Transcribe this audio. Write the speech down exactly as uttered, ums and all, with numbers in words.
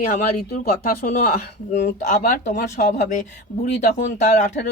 আমার ঋতুর কথা শোনো, আবার তোমার সব হবে। বুড়ি তখন তার আঠারো।